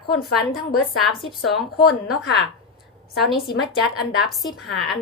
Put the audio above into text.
คนฝันทั้งเบิด32 คนเนาะค่ะ สาวนี้สิมาจัดอันดับ15อัน